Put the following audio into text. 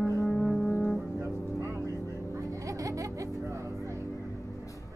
Got some harmony, baby.